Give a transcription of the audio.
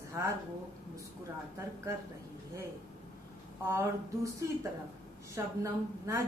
इजहार वो मुस्कुराकर कर रही है। और दूसरी तरफ शबनम ना।